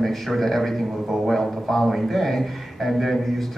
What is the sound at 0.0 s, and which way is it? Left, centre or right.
A man's voice, centre.